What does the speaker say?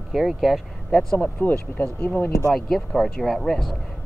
Carry cash, that's somewhat foolish because even when you buy gift cards, you're at risk.